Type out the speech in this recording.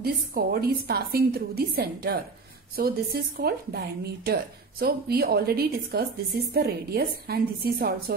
This chord is passing through the center. So this is called diameter. So we already discussed this is the radius and this is also